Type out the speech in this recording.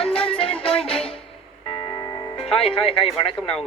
Hi hi hi, வணக்கம். நான் உங்க